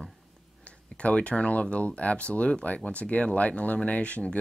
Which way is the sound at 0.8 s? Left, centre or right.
Left.